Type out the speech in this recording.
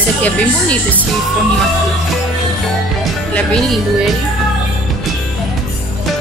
Esse aqui é bem bonito, esse forninho aqui. Ele é bem lindo, ele.